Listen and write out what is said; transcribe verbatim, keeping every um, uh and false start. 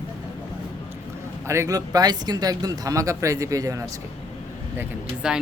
আর এগুলো প্রাইস কিন্তু একদম ধামাকা প্রাইসে পেয়ে যাবেন আজকে। দেখেন ডিজাইন।